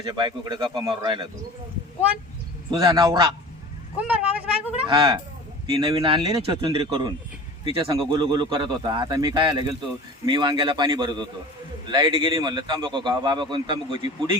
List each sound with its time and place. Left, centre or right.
0.0 s a man's voice: centre
2.6 s a man's voice: centre
4.9 s a man's voice: centre